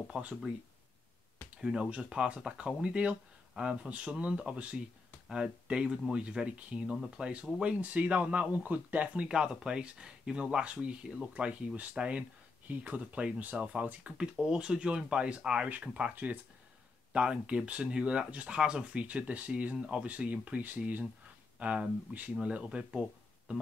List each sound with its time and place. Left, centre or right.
0.1 s speech: centre
1.6 s speech: centre
3.5 s speech: centre
3.9 s speech: centre